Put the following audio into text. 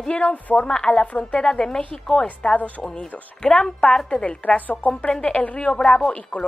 Dieron forma a la frontera de México-Estados Unidos. Gran parte del trazo comprende el río Bravo y Colorado.